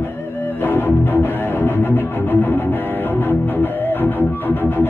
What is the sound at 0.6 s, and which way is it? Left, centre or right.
Music, left.